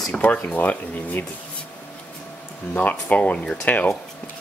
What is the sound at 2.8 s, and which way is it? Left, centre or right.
Speech, left.